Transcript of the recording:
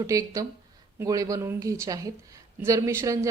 एकदम गोळे बनवून घ्यायचे आहेत. जर मिश्रण